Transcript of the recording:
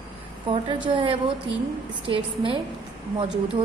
Water जो है वो तीन स्टेट्स में मौजूद।